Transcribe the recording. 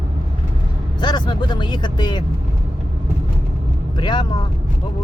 Зараз ми будемо їхати прямо по